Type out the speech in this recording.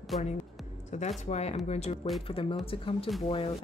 burning. So that's why I'm going to wait for the milk to come to boil.